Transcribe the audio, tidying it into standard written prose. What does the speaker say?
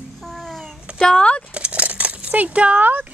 Dog? Say dog.